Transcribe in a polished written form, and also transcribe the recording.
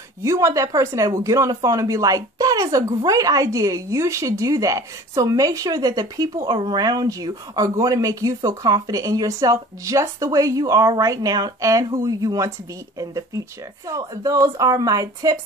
You want that person that will get on the phone and be like, that is a great idea. You should do that. So make sure that the people around you are going to make you feel confident in yourself just the way you are right now and who you want to be in the future. So those are my tips.